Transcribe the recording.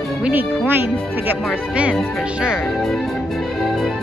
We need coins to get more spins for sure.